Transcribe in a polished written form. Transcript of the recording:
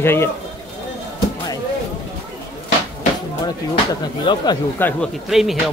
Aí. Olha aí. Bora que o tá tranquilo. Olha o caju aqui, 3 mil reais.